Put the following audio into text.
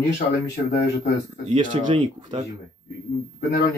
Mniejsza, ale mi się wydaje, że to jest kwestia I jeszcze grzejników, tak? Zimy. Generalnie.